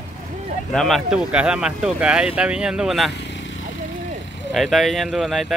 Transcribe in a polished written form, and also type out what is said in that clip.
Da más tucas, da más tucas. Ahí está viniendo una. Ahí está viniendo una, ahí está.